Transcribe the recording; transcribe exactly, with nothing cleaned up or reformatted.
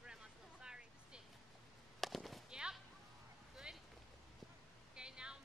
Grandma's sorry. Stay. Yep. Good. Okay, now.